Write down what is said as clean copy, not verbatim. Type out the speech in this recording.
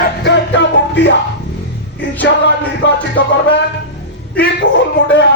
একটা একটা ভোট দিয়া ইনশাল্লাহ নির্বাচিত করবেন বিপুল ভোটে।